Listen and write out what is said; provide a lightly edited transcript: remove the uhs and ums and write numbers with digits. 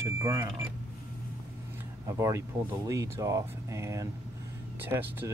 To ground. I've already pulled the leads off and tested.